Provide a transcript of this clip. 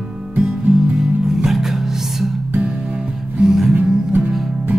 Neka se ne.